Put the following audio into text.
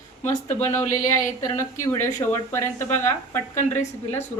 मस्त बनवलेली आहे. तर नक्की व्हिडिओ शेवटपर्यंत बघा. पटकन रेसिपीला सुरू.